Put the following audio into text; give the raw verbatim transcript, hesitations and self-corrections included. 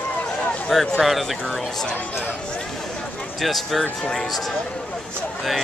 Very proud of the girls and uh, just very pleased. They